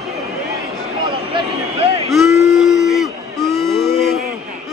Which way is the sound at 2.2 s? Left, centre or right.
Centre.